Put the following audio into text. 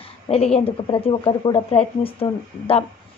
వెలిగేందుకు ప్రతి ఒక్కరు కూడా ప్రయత్నిస్తుందాం.